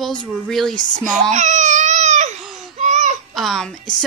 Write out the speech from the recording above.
Were really small. So